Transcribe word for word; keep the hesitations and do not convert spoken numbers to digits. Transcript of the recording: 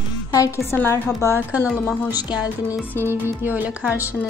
Herkese merhaba, kanalıma hoş geldiniz. Yeni video ile karşınızdayım.